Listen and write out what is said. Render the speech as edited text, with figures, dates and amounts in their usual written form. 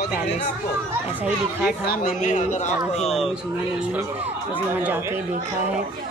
Palace ऐसा ही लिखा था। मैंने ज़्यादा के बारे में सुना नहीं है, बस यहाँ जाके देखा है।